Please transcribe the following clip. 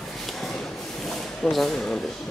What does that mean?